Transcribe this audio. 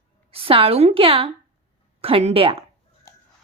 साळुंक्या, खंड्या.